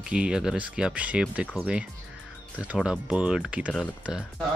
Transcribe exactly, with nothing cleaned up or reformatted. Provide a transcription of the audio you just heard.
कि अगर इसकी आप शेप देखोगे तो थोड़ा बर्ड की तरह लगता है।